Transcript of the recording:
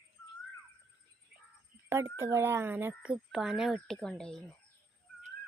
ഇപ്പം അടുത്തിവിടെ ആനക്ക് പന വെട്ടിക്കൊണ്ടുപോയിരുന്നു.